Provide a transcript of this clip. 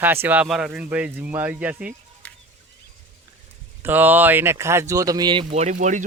ખાસ એવા અમારા અરવિંદભાઈ જીમમાં આવી ગયા છે, તો એને ખાસ જુઓ તમે એની બોડી.